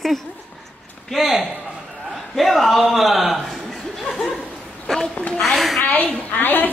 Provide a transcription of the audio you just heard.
Què? Què va, home? Ai, ai, ai.